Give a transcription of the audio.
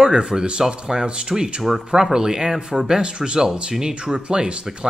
In order for the SoftClouds tweak to work properly and for best results, you need to replace the